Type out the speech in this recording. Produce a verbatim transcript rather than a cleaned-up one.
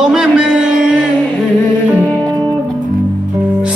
Me.